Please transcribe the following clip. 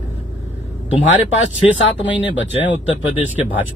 तुम्हारे पास 6-7 महीने बचे हैं उत्तर प्रदेश के भाजपा।